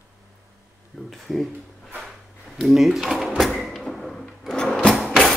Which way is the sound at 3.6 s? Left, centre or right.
Centre.